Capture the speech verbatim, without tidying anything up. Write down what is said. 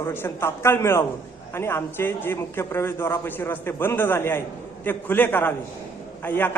संरक्षण तात्काळ मिळावं आणि आमचे जे मुख्य प्रवेशद्वारापाशी रस्ते बंद झाले आहेत ते खुले करावे. या.